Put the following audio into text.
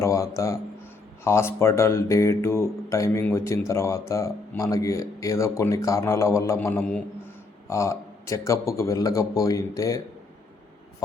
తర్వాత hospital date timing వచ్చిన తర్వాత మనకి ఏదో కొన్ని కారణాల వల్ల మనము ఆ చెకప్కు వెళ్ళకపోయింటే.